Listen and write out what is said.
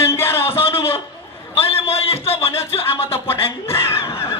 प्यारो हँसाउनु भयो। अहिले म स्टप भनेको छु, आमा त पट्याङ।